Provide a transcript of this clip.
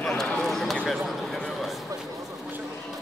Мне кажется, надо прерывать.